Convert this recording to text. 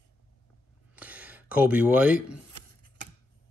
Coby White.